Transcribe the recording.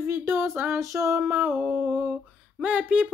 Davido's and Chioma oh. My people.